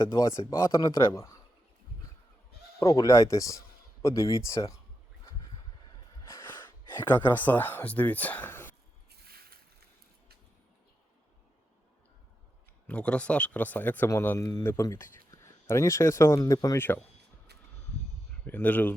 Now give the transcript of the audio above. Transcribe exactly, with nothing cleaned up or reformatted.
двадцять, багато не треба. Прогуляйтесь, подивіться. Яка краса, ось дивіться. Ну краса ж краса, як це можна не помітити? Раніше я цього не помічав. Я не жив.